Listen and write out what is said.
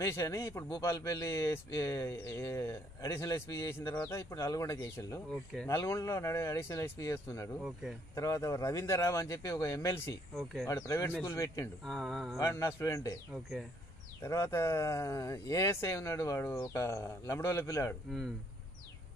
రమేష్ అని ఇప్పుడు Bhupalpally additional SP చేసిన తర్వాత ఇప్పుడు నల్గొండకి వేసిండు. నల్గొండలో అడిషనల్ ఎస్పీ చేస్తున్నాడు. తర్వాత రవీంద్రరావు అని చెప్పి ఒక ఎమ్మెల్సీ, వాడు ప్రైవేట్ స్కూల్ పెట్టిండు, వాడు నా స్టూడెంటే. తర్వాత ఏఎస్ఐ ఉన్నాడు, వాడు ఒక లంబడోల పిల్లాడు.